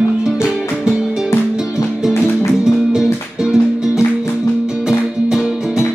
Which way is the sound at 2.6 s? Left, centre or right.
Centre.